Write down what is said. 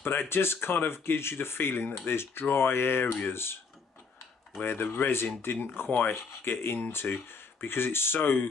But it just kind of gives you the feeling that there's dry areas where the resin didn't quite get into, because it's so